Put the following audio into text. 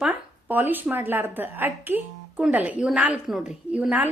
Polish ಮಾಡ್ಲಾರ್ದ ಅಕ್ಕಿ, ಕುಂಡಲ, ಇವು ನಾಲ್ಕು ನೋಡ್ರಿ. ಇವು ನಾಲ್ಕು.